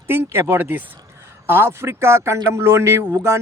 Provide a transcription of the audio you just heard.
Think about this. Africa ఖండంలోని.